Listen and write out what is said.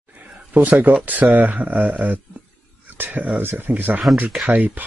I've also got I think it's a 100k